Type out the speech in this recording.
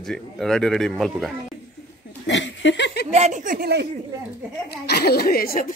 Ready ready ಮಲ್ಪುಗ.